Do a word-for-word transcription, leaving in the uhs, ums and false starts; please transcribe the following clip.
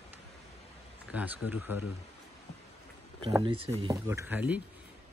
घाँसको रुखहरू टन्नै छ। गोठ खाली।